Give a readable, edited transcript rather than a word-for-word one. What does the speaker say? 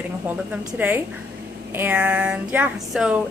Getting a hold of them today. And yeah, so